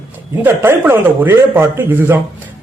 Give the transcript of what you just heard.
இந்த டைப்ல வந்த ஒரே பாட்டு இதுதான்.